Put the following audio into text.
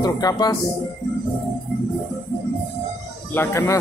Capas. La